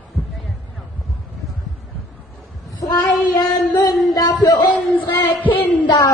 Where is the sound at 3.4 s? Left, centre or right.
Left.